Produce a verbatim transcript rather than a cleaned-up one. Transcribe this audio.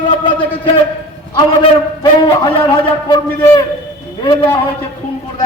আপনারা দেখেছেন, আমাদের বহু হাজার হাজার কর্মীদের মেরে দেওয়া হয়েছে, খুন করে।